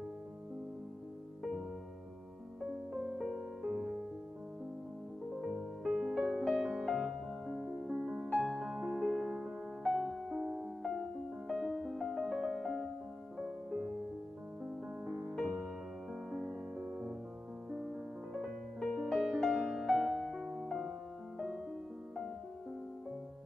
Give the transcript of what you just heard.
(no speech)